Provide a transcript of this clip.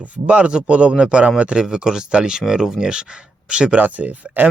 Bardzo podobne parametry wykorzystaliśmy również przy pracy w